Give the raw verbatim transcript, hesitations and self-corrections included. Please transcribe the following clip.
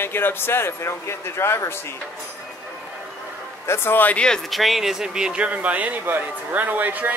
Get upset if they don't get the driver's seat. That's the whole idea, is the train isn't being driven by anybody. It's a runaway train.